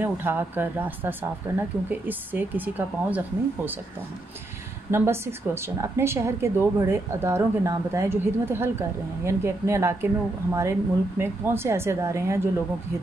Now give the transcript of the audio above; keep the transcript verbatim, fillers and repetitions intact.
उठाकर रास्ता साफ़ करना, क्योंकि इससे किसी का पाँव ज़ख्मी हो सकता है। Number six question, अपने शहर के दो बड़े अदारों के नाम बताएं जो खिदमत खल्क कर रहे हैं, यानी कि अपने इलाके में, हमारे मुल्क में कौन से ऐसे अदारे हैं जो लोगों की।